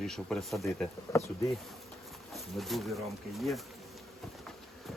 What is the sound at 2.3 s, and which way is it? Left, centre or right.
Speech, centre.